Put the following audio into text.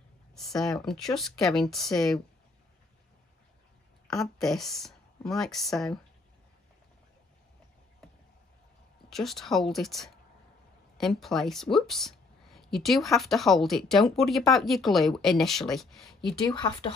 So I'm just going to add this like so. Just hold it in place. Whoops. You do have to hold it. Don't worry about your glue initially. You do have to